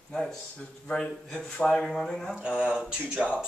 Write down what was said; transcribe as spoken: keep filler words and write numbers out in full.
Nice. Right, hit the flag and went in, huh? Uh, two drops.